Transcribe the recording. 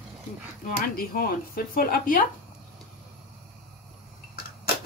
وعندي هون فلفل أبيض.